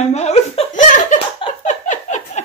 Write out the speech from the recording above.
Mouth.